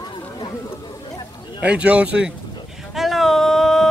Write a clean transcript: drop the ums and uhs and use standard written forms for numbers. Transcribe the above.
Hey, Josie. Hello.